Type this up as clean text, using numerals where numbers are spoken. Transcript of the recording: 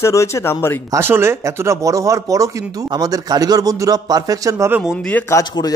রয়েছে নাম্বারিং। আসলে এতটা বড় হওয়ার পরও কিন্তু আমাদের কারিগর বন্ধুরা পারফেকশন ভাবে মন দিয়ে কাজ করে।